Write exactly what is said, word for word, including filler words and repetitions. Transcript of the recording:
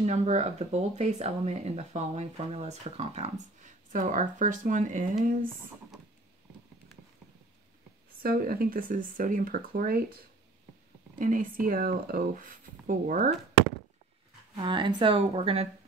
Number of the boldface element in the following formulas for compounds. So our first one is, so I think this is sodium perchlorate, N A C L O four. Uh, and so we're gonna